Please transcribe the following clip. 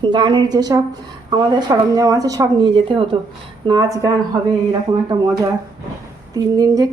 গানের যেসব আমাদের সরঞ্জাম আছে সব নিয়ে যেতে হতো। নাচ গান হবে, এরকম একটা মজা। 3 দিন যে।